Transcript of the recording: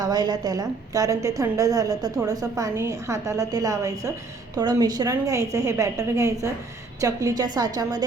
लावायला त्याला, कारण ते थंड झालं तर थोडंसं पाणी हाताला ते लावायचं. थोडं मिश्रण घ्यायचं, हे बॅटर घ्यायचं चकलीच्या साच्यामध्ये.